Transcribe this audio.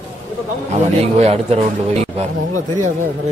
ஆமாம், நீங்கள் போய் அடுத்த ரவுண்டில் போய் பாருங்கள். உங்களுக்கு தெரியாது.